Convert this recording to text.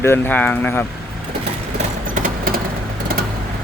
เดินทางนะครับ